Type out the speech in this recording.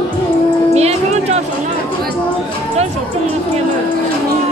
Mẹ không cho số nó, cho số trung nó kia mà.